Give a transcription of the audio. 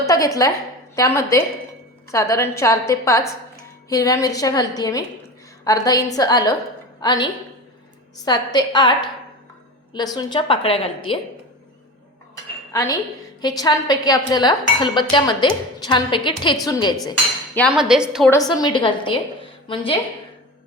घेतला आहे, त्यामध्ये साधारण 4 ते 5 हिरव्या मिरच्या घालते मी, अर्धा इंच आलं आणि 7 ते 8 लसूणच्या पाकळ्या घालते आणि हे छानपैकी आपल्याला खलबत्त्यामध्ये छानपैकी ठेचून घ्यायचे. यामध्येच थोडंसं मीठ घालते, म्हणजे.